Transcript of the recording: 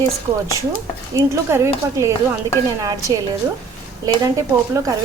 చేసుకోవచ్చు. ఇంట్లో కరివేపాకు లేదు, అందుకే నేను యాడ్ చేయలేదు. లేదంటే పోపులో.